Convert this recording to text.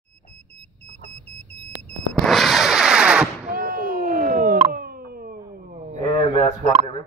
And that's why they're